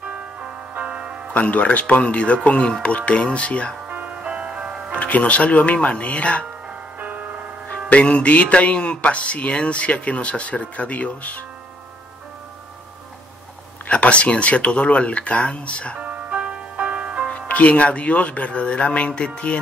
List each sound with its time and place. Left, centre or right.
0.1 s music: right
1.3 s speech: left
3.9 s music: right
4.9 s speech: left
7.0 s music: right
7.9 s speech: left
13.8 s speech: left
16.0 s music: right
17.3 s speech: left